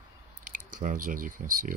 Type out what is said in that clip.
Clouds, as you can see,